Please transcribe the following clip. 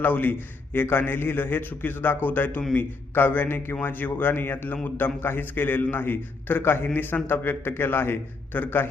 लावली. एकाने लिहिलं, हे चुकीचं दाखवताय तुम्ही. काव्याने किंवा जीवाने यातलं मुद्दाम काहीच केलेलं नाही. तर काहींनी संताप व्यक्त केला आहे. तर काही.